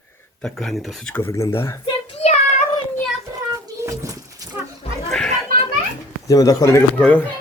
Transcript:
Tak, kochani, to wszystko wygląda. Sypialnia drabinka. A mamę? Idziemy do kolejnego pokoju.